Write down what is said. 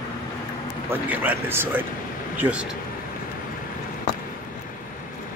If I can get round this side, just.